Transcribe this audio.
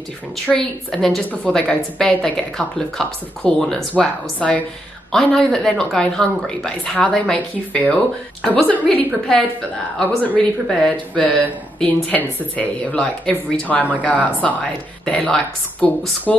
Different treats, and then just before they go to bed, they get a couple of cups of corn as well. So I know that they're not going hungry, but it's how they make you feel. I wasn't really prepared for that. I wasn't really prepared for the intensity of like every time I go outside, they're like squawking.